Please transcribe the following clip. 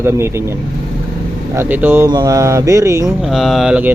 Gamitin yan. At ito mga bearing, lagay.